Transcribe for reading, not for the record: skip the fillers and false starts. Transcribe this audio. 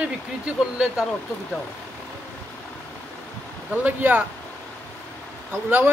বিকৃতি করলে তার অর্থ কিতা হয়? তার লাগিয়া উলামা।